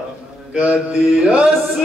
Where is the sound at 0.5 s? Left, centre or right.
Centre.